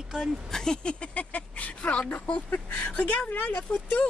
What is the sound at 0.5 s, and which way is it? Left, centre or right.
Speech, centre.